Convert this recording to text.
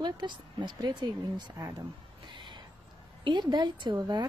Kotletes, mēs priecīgi viņas ēdam. Ir daļa cilvēku,